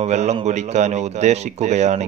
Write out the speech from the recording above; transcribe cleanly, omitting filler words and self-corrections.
വെള്ളം കുടിക്കാനോ ഉദ്ദേശിക്കുകയാണെങ്കിൽ.